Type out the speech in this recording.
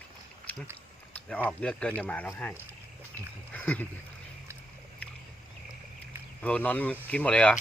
เดี๋ยวออกเลือกเกินเดี๋ยวหมาร้องไห้ โหนนท์กินหมดเลยเหรอ?